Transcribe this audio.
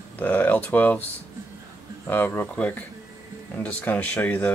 The L12s real quick and just kind of show you